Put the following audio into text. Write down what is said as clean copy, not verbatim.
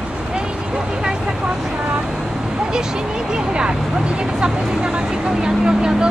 Hej, nedotýkaj sa koša. Poď ešte niekde hrať. Poď, ideme sa pozrieť na Mačekov, jak robia.